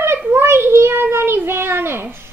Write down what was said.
Like right here, and then he vanished.